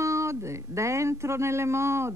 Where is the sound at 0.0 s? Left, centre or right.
Right.